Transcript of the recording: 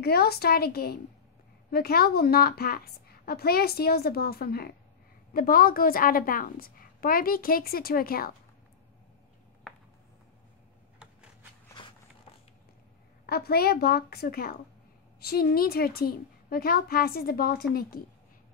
Girls start a game. Raquel will not pass. A player steals the ball from her. The ball goes out of bounds. Barbie kicks it to Raquel. A player blocks Raquel. She needs her team. Raquel passes the ball to Nikki.